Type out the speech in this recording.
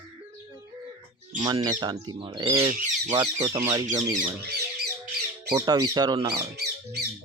મનને શાંતિ મળે. એ વાત તો તમારી ગમી મને. ખોટા વિચારો ના આવે.